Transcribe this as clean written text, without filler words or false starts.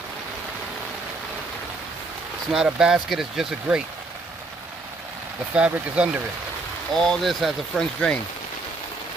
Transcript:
It's not a basket, it's just a grate. The fabric is under it. All this has a French drain.